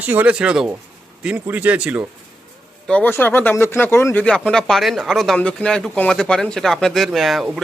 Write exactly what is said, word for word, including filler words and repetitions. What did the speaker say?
আশি হলে ছেড়ে দেবো, তিন কুড়ি চেয়েছিল। তো অবশ্যই আপনার দাম দক্ষিণা করুন, যদি আপনারা পারেন আরও দাম দক্ষিণা একটু কমাতে পারেন, সেটা আপনাদের উপরে।